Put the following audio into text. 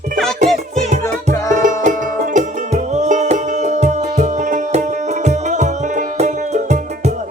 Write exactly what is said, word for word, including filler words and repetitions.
থাকিস চিরকাল।